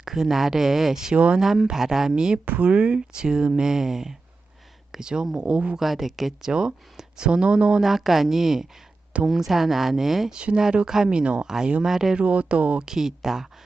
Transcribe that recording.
그날에 시원한 바람이 불 즈음에, 그죠? 뭐 오후가 됐겠죠. 園の中に 동산 안에 しゅなる神の歩まれる音を聞いた.